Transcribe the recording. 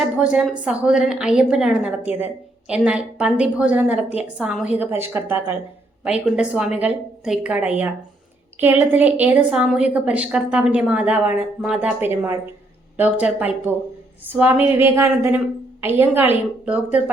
ഭോജനം സഹോദരൻ അയ്യപ്പനാണ് നടത്തിയത്. എന്നാൽ പന്തിഭോജനം നടത്തിയ സാമൂഹിക പരിഷ്കർത്താക്കൾ വൈകുണ്ഠസ്വാമികൾ, തൈക്കാടയ്യ. കേരളത്തിലെ ഏത് സാമൂഹിക പരിഷ്കർത്താവിന്റെ മാതാവാണ് മാതാ പെരുമാൾ? ഡോക്ടർ പൽപ്പു. സ്വാമി വിവേകാനന്ദനും അയ്യങ്കാളിയും ഡോക്ടർ.